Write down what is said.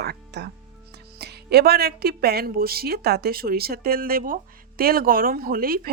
বার্তা। এবার একটি প্যান বসিয়ে তাতে সরিষা তেল দেব। তেল গরম হলেই।